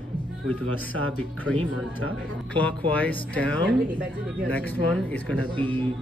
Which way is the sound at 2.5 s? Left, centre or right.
Centre.